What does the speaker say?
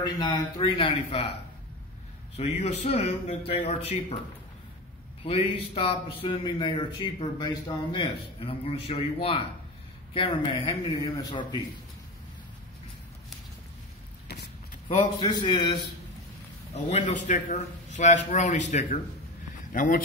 $39,395. So you assume that they are cheaper. Please stop assuming they are cheaper based on this, and I'm going to show you why. Cameraman, hand me the MSRP. Folks, this is a window sticker slash Woroniecki sticker. And I want